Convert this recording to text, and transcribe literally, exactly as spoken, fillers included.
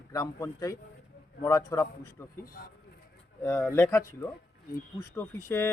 গ্রাম panchayat Marachhara post office আহ, লেখা ছিল। এই পোস্ট অফিসে।